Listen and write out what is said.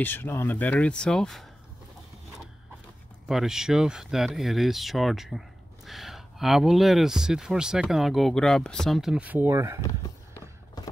On the battery itself, but it shows that it is charging. I will let it sit for a second. I'll go grab something for